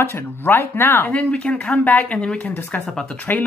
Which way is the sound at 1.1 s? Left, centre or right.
Centre.